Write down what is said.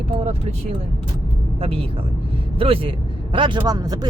Поворот включили, об'їхали. Друзі, раджу вам записувати.